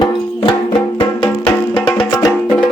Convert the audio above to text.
(no speech)